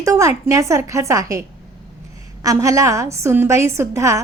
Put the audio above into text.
तो वाटण्यासारखाच आहे. आम्हाला सुनबाईसुद्धा.